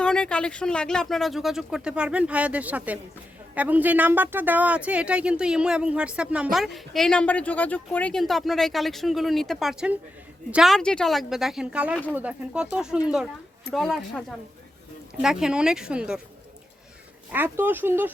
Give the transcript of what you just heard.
ধরনের কালেকশন লাগলে আপনারা যোগাযোগ করতে পারবেন ভাইয়াদের সাথে। এবং যে নাম্বারটা দেওয়া আছে এটাই কিন্তু ইমো এবং হোয়াটসঅ্যাপ নাম্বার। এই নাম্বারে যোগাযোগ করে কিন্তু আপনারা এই কালেকশনগুলো নিতে পারছেন। যার যেটা লাগবে। দেখেন কালারগুলো দেখেন কত সুন্দর, ডলার সাজানো, দেখেন অনেক সুন্দর, এত সুন্দর।